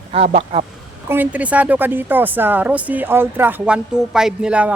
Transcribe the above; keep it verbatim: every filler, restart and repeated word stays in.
uh, back up. Kung interesado ka dito sa Rusi Ultra one two five nila.